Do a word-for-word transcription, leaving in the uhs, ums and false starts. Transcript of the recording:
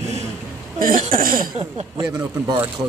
Been drinking. We have an open bar closed.